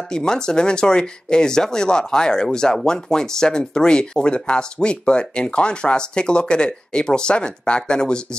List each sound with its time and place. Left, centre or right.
0.1 s speech: centre